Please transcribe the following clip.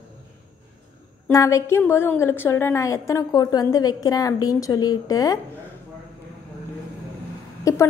நான் வைக்கும்போது உங்களுக்கு சொல்கிறேன் நான் எத்தனை கோட் வந்து வைக்கிறேன் அப்படின்னு சொல்லிட்டு. இப்போ.